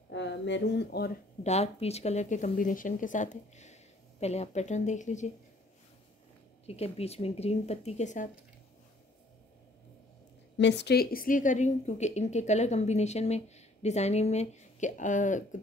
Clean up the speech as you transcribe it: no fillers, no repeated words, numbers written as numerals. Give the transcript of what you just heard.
Maroon और dark peach colour के combination के साथ है। पहले आप पैटर्न देख लीजिए, ठीक है, बीच में ग्रीन पत्ती के साथ। मैं स्टे इसलिए कर रही हूँ क्योंकि इनके कलर कम्बिनेशन में, डिज़ाइनिंग में कि।